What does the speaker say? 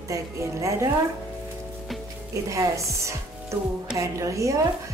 Tag in leather. It has two handle here.